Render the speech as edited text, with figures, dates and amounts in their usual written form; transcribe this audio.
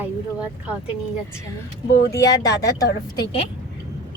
আইবুড়ো ভাত খাওয়াতে নিয়ে যাচ্ছি আমি বৌদি আর দাদার তরফ থেকে।